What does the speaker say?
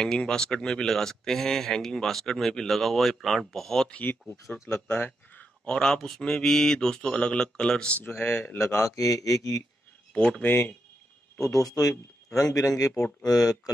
Hanging basket में भी लगा सकते हैं। हैंगिंग बास्केट में भी लगा हुआ ये प्लांट बहुत ही खूबसूरत लगता है। और आप उसमें भी दोस्तों अलग अलग कलर्स जो है लगा के एक ही पोट में, तो दोस्तों रंग बिरंगे पोट।